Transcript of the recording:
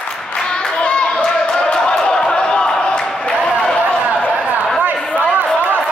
喂，手啊手啊！